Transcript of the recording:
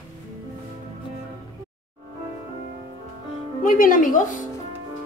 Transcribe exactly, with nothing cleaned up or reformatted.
Muy bien, amigos.